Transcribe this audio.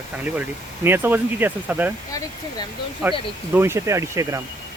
चांगली क्वालिटी. आणि याचं वजन किती असेल साधारण? 250 ग्रॅम, 200 ते 250. 200 ते 250 ग्राम.